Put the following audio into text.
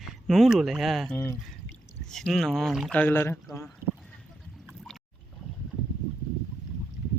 நூல் இல்லையா? சின்ன முக்கால் கிலோ இருக்கும்.